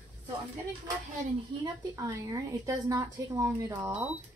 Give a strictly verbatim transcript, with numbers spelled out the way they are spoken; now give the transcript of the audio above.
So I'm gonna go ahead and heat up the iron. It does not take long at all.